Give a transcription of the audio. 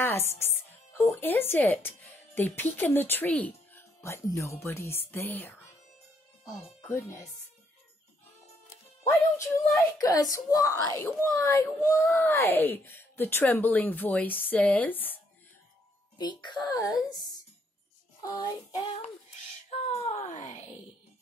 Asks, "Who is it?" They peek in the tree, but nobody's there. Oh, goodness. "Why don't you like us? Why, why, why?" The trembling voice says. "Because I am shy."